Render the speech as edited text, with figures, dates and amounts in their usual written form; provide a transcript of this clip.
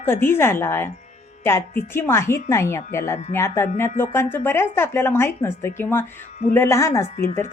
कधी झाला, त्या तिथी माहीत नाही आपल्याला. ज्ञात अज्ञात लोकांचं बऱ्याचदा आपल्याला माहीत नसतं किंवा मुलं लहान असतील तर.